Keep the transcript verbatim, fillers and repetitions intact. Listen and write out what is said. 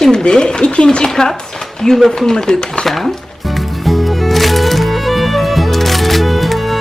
Şimdi ikinci kat yulafımı dökeceğim.